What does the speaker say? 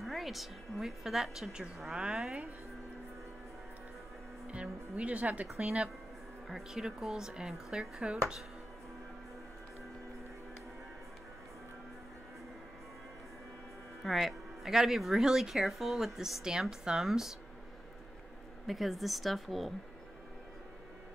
All right, wait for that to dry. And we just have to clean up our cuticles and clear coat. All right, I got to be really careful with the stamped thumbs because this stuff will